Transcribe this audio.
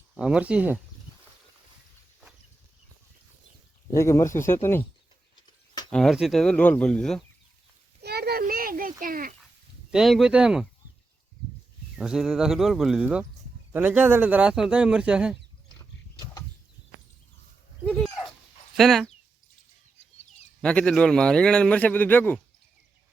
આ મરચી છે, એ કે મરચું છે તો નહીં. હા, હર્ષિતે તો ડોલ ભરી દીધો. ત્યાં ગોતા એમાં હર્ષિતે તો આખી ડોલ ભરી દીધો. તને ક્યાં દડે? તારા હાથમાં ત્રણ મરચા છે ને? નાખી દે ડોલમાં રીંગણા ને મરચાં બધું ભેગું.